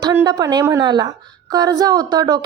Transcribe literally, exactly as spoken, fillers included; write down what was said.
थंडपणे म्हणाला, कर्ज होतं. डोक्यावर.